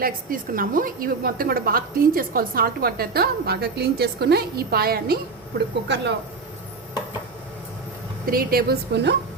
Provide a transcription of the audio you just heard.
Legs తీసుకున్నాము. ఇవి మొత్తం కూడా బాగా క్లీన్ చేసుకోవాలి. సాల్ట్ వాటర్తో బాగా క్లీన్ చేసుకున్న ఈ పాయాన్ని ఇప్పుడు కుక్కర్లో 3 టేబుల్ స్పూన్.